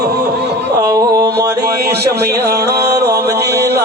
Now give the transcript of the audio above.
આવો મારી સમયાણા રોમજી.